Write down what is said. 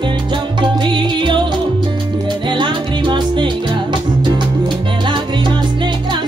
El llanto mío tiene lágrimas negras, tiene lágrimas negras.